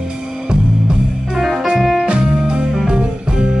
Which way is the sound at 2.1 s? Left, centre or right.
Right.